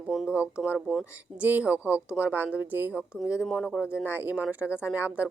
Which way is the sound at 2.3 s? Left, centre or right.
Right.